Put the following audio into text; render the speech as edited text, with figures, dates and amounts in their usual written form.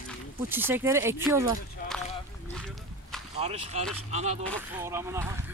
Bu çiçekleri ekiyorlar. Çağlar abi ne diyordu? Karış karış Anadolu programına hoş.